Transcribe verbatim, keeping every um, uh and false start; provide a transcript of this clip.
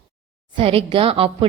సరిగ్గా అప్పుడు.